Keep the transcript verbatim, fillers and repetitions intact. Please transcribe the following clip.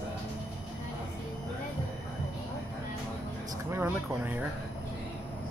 It's coming around the corner here.